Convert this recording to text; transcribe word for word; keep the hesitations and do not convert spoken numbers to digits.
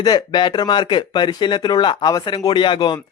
ഇത് ബാറ്റർമാർക്ക് പരിശീലനത്തിലുള്ള അവസരം കൂടിയാകും.